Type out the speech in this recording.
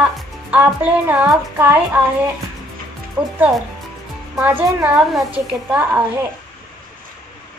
आपले नाव काय आहे? उत्तर, माझे नाव नचिकेता आहे.